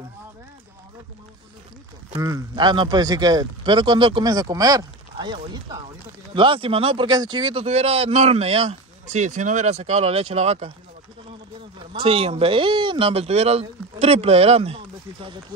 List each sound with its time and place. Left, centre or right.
2.1 s a man's voice: centre
11.9 s a man's voice: centre